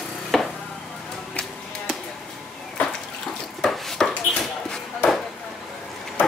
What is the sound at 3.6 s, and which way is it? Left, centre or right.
Chopping, centre.